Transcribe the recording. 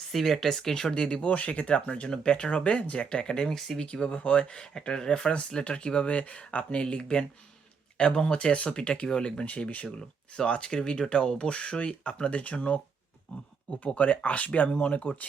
সিভির একটা স্ক্রিনশট দিয়ে দিব। সেক্ষেত্রে আপনার জন্য বেটার হবে যে একটা একাডেমিক সিভি কীভাবে হয়, একটা রেফারেন্স লেটার কীভাবে আপনি লিখবেন এবং হচ্ছে এসওপিটা কীভাবে লিখবেন সেই বিষয়গুলো। সো আজকের ভিডিওটা অবশ্যই আপনাদের জন্য উপকারে আসবে আমি মনে করছি।